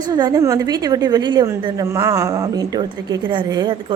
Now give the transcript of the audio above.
சொல்றாரு, நம்ம வந்து வீட்டை விட்டு வெளியில் வந்துடணுமா அப்படின்ட்டு ஒருத்தர் கேட்குறாரு. அதுக்கு.